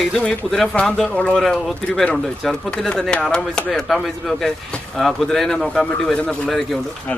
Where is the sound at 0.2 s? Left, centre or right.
Centre.